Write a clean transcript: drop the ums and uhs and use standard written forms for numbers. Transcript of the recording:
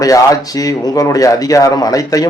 ஆட்சி, உங்களுடைய அதிகாரம் அனைத்தையும்.